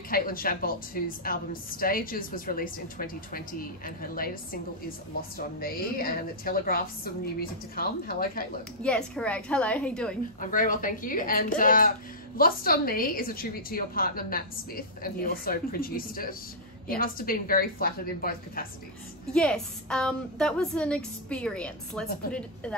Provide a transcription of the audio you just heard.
Caitlin Shadbolt, whose album Stages was released in 2020, and her latest single is Lost on Me, and it telegraphs some new music to come. Hello, Caitlin. Yes, correct. Hello, how you doing? I'm very well, thank you. And Lost on Me is a tribute to your partner, Matt Smith, and he also produced it. He must have been very flattered in both capacities. Yes, that was an experience, let's put it